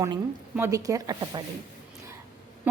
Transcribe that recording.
Morning, Modicare Attappadi.